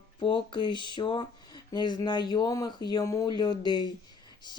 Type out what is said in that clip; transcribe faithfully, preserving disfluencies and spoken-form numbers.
поки що незнайомих йому людей.